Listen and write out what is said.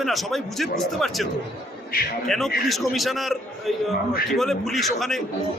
না, সবাই বুঝতে পারছে তো কেন পুলিশ কমিশনার কি বলে পুলিশ ওখানে।